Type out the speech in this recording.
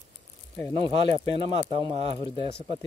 Não vale a pena matar uma árvore dessa para